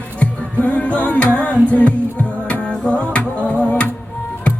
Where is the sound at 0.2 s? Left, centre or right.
Left.